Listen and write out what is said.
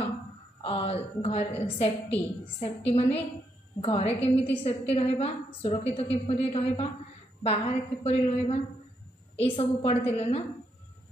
ଘରେ safety. Safety ମାନେ ଘରେ କେମିତି ସେଫ୍ଟି ରହିବା, ସୁରକ୍ଷିତ କିପରି ରହିବା, ବାହାରେ କିପରି ରହିବା, ଏଇସବୁ ପଢ଼ିଥିଲେ ନା?